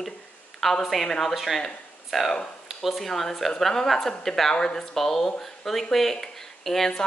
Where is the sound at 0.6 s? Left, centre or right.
Centre.